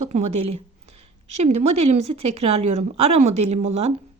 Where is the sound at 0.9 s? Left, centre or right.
Right.